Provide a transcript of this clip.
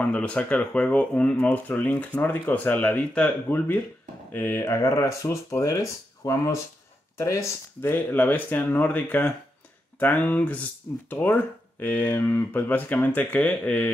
Cuando lo saca del juego un monstruo Link nórdico, o sea, Ladita Gulbir, agarra sus poderes. Jugamos 3 de la bestia nórdica Tangstor. Pues básicamente que